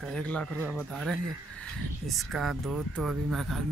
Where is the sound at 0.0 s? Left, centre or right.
Centre.